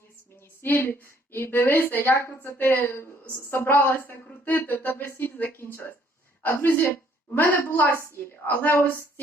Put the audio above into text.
Мені сілі, і дивися, як оце ти собралася крутити, у тебе сіль закінчилась. А, друзі, в мене була сіль, але ось.